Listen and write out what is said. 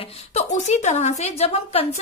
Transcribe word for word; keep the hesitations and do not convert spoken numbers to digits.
तो उसी तरह से जब हम।